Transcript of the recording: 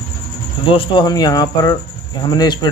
तो दोस्तों हम यहाँ पर हमने इस पर।